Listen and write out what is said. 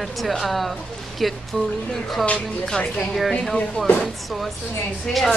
To get food and clothing because they're very helpful and resources.